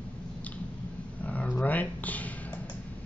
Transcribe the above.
All right.